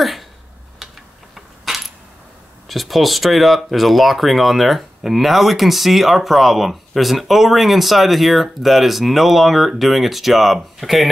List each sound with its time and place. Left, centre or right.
1.3 s coin: centre
2.7 s speech: centre